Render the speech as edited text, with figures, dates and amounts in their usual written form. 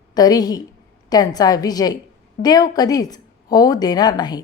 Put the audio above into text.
तरीही त्यांचा विजय देव कधीच होऊ देणार नाही.